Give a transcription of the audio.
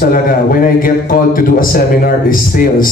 Talaga, when I get called to do a seminar is sales.